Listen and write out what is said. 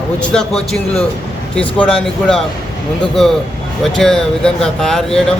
ఉచిత కోచింగ్లు తీసుకోవడానికి కూడా ముందుకు వచ్చే విధంగా తయారు చేయడం.